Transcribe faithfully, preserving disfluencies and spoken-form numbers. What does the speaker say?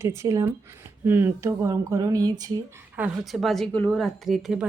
ছিলাম, তো গরম করেও নিয়েছি। আর হচ্ছে বাজিগুলো রাত্রিতে।